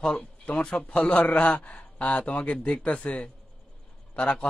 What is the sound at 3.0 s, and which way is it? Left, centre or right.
Speech, left.